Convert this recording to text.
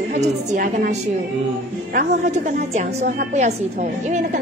他就自己来跟他修。然后他就跟他讲说他不要洗头，因为那个。